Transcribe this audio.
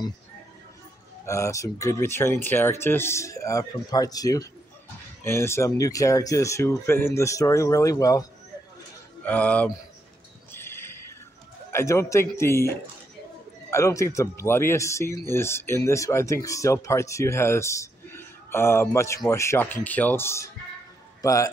Some good returning characters from part 2, and some new characters who fit in the story really well. I don't think the bloodiest scene is in this. I think still part 2 has much more shocking kills, but